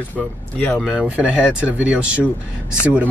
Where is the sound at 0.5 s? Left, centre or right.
Centre.